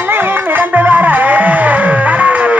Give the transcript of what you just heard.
மிதந்து வர.